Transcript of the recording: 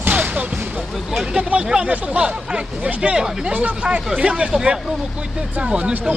Яке ти маєш право не штовхати? Йди! Не штовхайте. Всім не штовхай! Не провокуйте цього, не штовхайте.